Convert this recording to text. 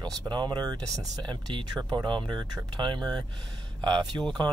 Speedometer, distance to empty, trip odometer, trip timer, fuel economy.